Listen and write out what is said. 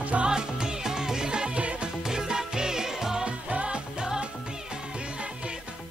Joy. Is the key, is the key. Hope, hope, love. Is the key.